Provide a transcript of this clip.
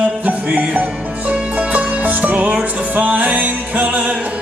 Up the fields, scorch the fine color.